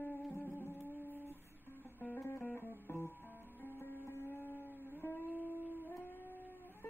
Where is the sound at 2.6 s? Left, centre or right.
Left.